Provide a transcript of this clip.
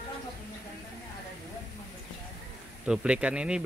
Duplikan ini.